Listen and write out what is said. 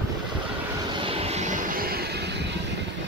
(no speech)